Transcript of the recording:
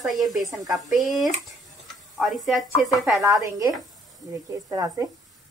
ये बेसन का पेस्ट और इसे अच्छे से फैला देंगे। ये देखिए इस तरह से।